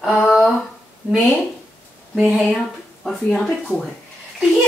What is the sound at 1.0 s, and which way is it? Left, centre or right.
Speech, right.